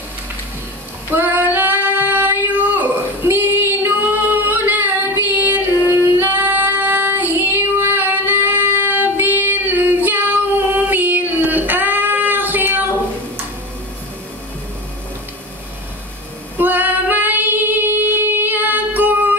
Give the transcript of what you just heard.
ولا يؤمنون بالله ولا باليوم الآخر. ومن يكن.